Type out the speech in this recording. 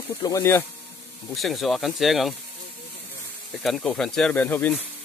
Kut lawng ania, buh seng zawh ah kan cheng ang. Kan kohhran chairman hovin.